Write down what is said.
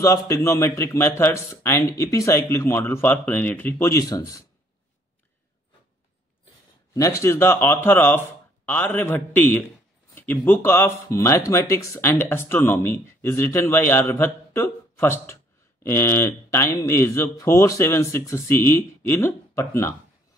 Of trigonometric methods and epicyclic model for planetary positions. Next is the author of Aryabhatiya, a book of mathematics and astronomy, is written by Aryabhatta first. Time is 476 CE in Patna.